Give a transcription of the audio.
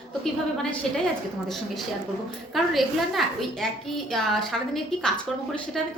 তো কীভাবে বানাই সেটাই আজকে তোমাদের সঙ্গে শেয়ার করব। কারণ রেগুলার না ওই একই সারাদিনের কি কাজকর্ম করি সেটা আমি।